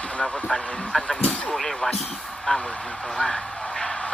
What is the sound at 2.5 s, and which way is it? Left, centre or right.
Speech, left.